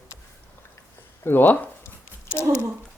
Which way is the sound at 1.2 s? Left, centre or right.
Left.